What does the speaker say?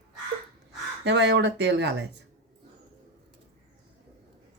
तेव्हा एवढं तेल घालायचं.